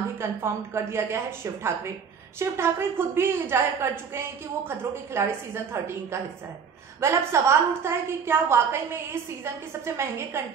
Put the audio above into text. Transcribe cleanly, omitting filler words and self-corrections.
भी कंफर्म कर दिया गया है, शिव ठाकरे। शिव ठाकरे खुद भी जाहिर कर चुके हैं कि वो खतरों के खिलाड़ी सीजन 13 का हिस्सा है। वेल, अब सवाल उठता है कि क्या वाकई में इस सीजन के सबसे महंगे।